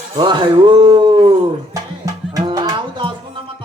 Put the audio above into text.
ఓ. ఆవు దాచుకున్నమ్మ.